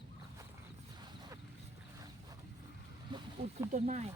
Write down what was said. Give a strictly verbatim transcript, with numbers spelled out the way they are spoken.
นกอุดขึ้นต้นไม้